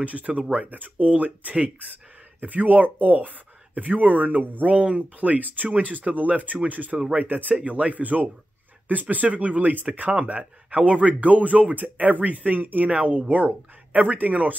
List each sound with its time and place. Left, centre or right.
0.0 s speech: right
4.6 s speech: right